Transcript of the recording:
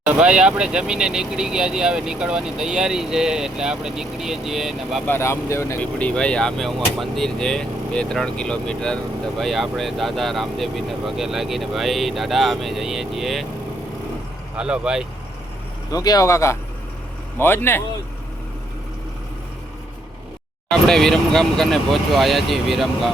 ભાઈ, આપણે જમીને નીકળી ગયા છીએ, હવે નીકળવાની તૈયારી છે એટલે આપણે નીકળીએ છીએ. ને બાબા રામદેવ ને પીપળી ભાઈ આમે હું મંદિર છે 2-3 કિલોમીટર. તો ભાઈ, આપણે દાદા રામદેવને પગે લાગીને ભાઈ દાદા અમે જઈએ છીએ. હાલો ભાઈ, શું કેવો કાકા, મોજ ને? આપણે વિરમગામ કને પહોંચવા આવ્યા છીએ, વિરમગામ.